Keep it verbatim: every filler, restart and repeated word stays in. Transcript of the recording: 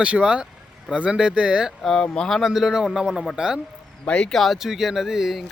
Shiva. Present అయితే ఆ, మహానందిలోనే ఉన్నామన్నమాట. Bike ఆచూకీ అనేది.